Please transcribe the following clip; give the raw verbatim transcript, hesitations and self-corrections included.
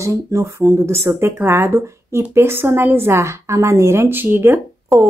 No fundo do seu teclado e personalizar a maneira antiga ou